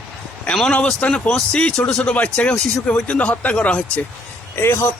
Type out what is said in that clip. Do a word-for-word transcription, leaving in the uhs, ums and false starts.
এমন অবস্থানে পৌঁছছি, ছোট ছোট বাচ্চাকে, শিশুকে পর্যন্ত হত্যা করা হচ্ছে। এই হত্যা।